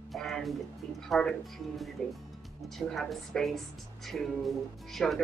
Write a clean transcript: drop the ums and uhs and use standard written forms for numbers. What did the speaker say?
And be part of a community, to have a space to show their